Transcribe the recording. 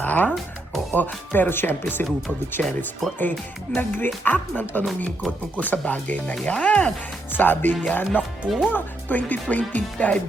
Oo, pero syempre si Ruffa Gutierrez po eh nag-react ng tanungin ko tungkol sa bagay na yan. Sabi niya, naku, 2025.